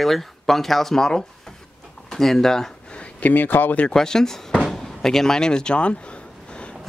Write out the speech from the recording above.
Bunkhouse model, and give me a call with your questions. Again, my name is John.